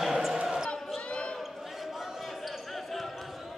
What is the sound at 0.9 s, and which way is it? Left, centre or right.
Basketball bounce, left.